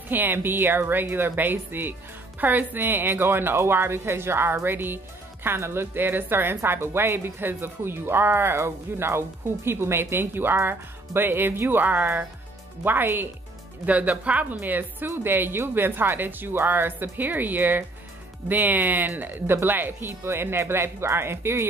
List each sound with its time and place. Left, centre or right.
0.1 s speech: right
13.8 s a woman's voice: right